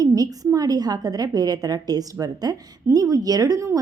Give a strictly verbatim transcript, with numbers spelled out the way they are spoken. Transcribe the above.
Mix ಮಾಡಿ ಹಾಕಿದ್ರೆ ಬೇರೆ ಥರ ಟೇಸ್ಟ್ ಬರುತ್ತೆ. ನೀವು ಎರಡನ್ನೂ.